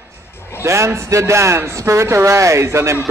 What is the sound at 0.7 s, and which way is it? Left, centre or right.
Speech, right.